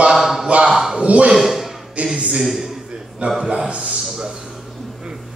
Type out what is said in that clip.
Wa oint Élisée dans place.